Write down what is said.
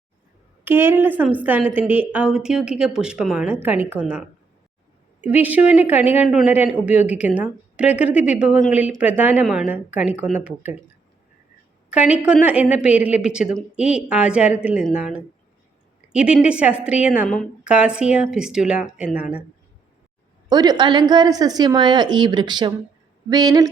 കേരള സംസ്ഥാനത്തിന്റെ ഔദ്യോഗിക പുഷ്പമാണ് കണിക്കൊന്ന. വിഷുവിന് കണി കണ്ടുണരാൻ ഉപയോഗിക്കുന്ന പ്രകൃതി വിഭവങ്ങളിൽ പ്രധാനമാണ് കണിക്കൊന്ന പൂക്കൾ. കണിക്കൊന്ന എന്ന പേര് ലഭിച്ചതും ഈ ആചാരത്തിൽ നിന്നാണ്. ഇതിന്റെ ശാസ്ത്രീയ നാമം കാസിയ ഫിസ്റ്റുല എന്നാണ്. ഒരു അലങ്കാര സസ്യമായ ഈ വൃക്ഷം വേനൽ.